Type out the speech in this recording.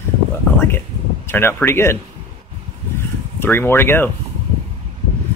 But I like it. Turned out pretty good. 3 more to go.